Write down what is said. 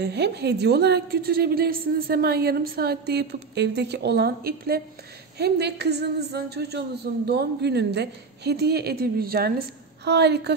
Hem hediye olarak götürebilirsiniz hemen yarım saatte yapıp evdeki olan iple, hem de kızınızın, çocuğunuzun doğum gününde hediye edebileceğiniz harika.